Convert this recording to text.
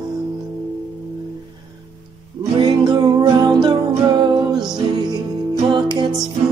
Ring around the rosy, pockets full.